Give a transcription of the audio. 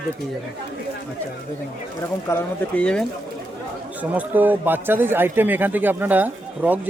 পেয়ে যাবেন। আচ্ছা, দেখুন, এরকম কালার মধ্যে পেয়ে যাবেন সমস্ত বাচ্চাদের আইটেম। এখান থেকে আপনারা ফ্রক।